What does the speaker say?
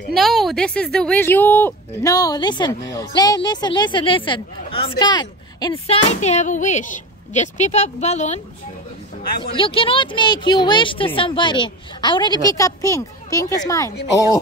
No, this is the wish. You no, listen, listen, listen, listen. Scott, inside they have a wish. Just pick up balloon. You cannot make your wish to somebody. I already pick up pink. Pink is mine. Oh.